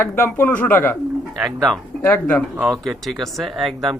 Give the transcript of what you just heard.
একদম 1500 টাকা। একদম। একদম। ওকে, ঠিক আছে, একদম।